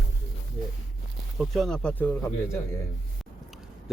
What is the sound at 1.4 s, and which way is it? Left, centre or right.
Speech, centre.